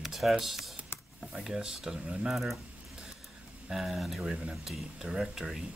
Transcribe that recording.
Test, I guess, doesn't really matter. And here we have an empty directory.